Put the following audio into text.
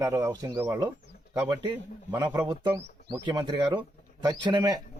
Housing వాళ్ళు. కాబట్టి మన ప్రభుత్వం ముఖ్యమంత్రి గారు తక్షణమే.